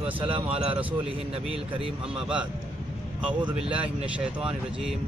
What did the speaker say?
والسلام على رسوله النبي الكريم، أما بعد، أعوذ بالله من الشيطان الرجيم.